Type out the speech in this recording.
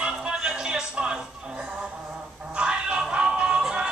On your case, man. I love how.